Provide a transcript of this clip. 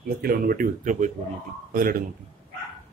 இல்லை கீழே ஒன்று வெட்டி கீழே போயிட்டு பாருங்க, அதில் எடுங்க.